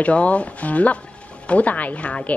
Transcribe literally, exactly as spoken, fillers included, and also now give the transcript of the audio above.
咗五粒，好大下嘅。